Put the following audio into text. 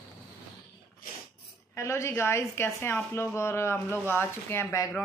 Hello जी guys, कैसे हैं आप लोग? और हम लोग आ चुके हैं बैकग्राउंड।